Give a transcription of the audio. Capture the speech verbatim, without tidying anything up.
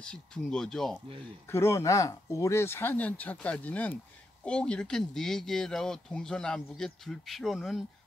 둔 거죠. 예, 예. 그러나 올해 사 년 차까지는 꼭 이렇게 네 개라고 동서남북에 둘 필요는